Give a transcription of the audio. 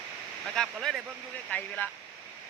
นะครับ ก็เลยได้เบิ่งอยู่ไกลๆ เวลา